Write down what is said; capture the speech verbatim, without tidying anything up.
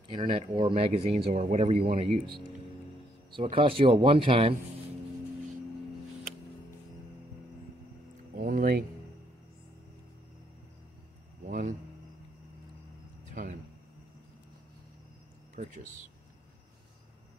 Internet or magazines or whatever you want to use. So it costs you a one-time, only one time purchase.